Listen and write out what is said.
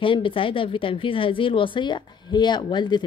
كان بتساعدها في تنفيذ هذه الوصية هي والدة.